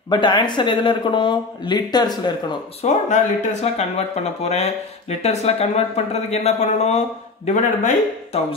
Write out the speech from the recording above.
But answer எதில் இருக்கணும்? லிட்டர்ஸில் இருக்கணும். ஸோ நான் லிட்டர்ஸில் கன்வெர்ட் பண்ண போகிறேன். லிட்டர்ஸில் கன்வெர்ட் பண்ணுறதுக்கு என்ன பண்ணணும்? Divided by 1000.